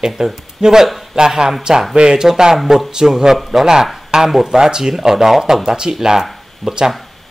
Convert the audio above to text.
Enter. Như vậy là hàm trả về cho ta một trường hợp đó là A1 và A9, ở đó tổng giá trị là 100.